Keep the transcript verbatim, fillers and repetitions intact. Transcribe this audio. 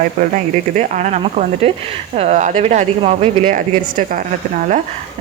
வாய்ப்புகள் தான் இருக்குது. ஆனால் நமக்கு வந்துட்டு அதை விட அதிகமாகவே விலை அதிகரிச்சிட்ட காரணத்தினால.